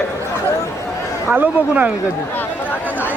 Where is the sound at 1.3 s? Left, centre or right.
Centre.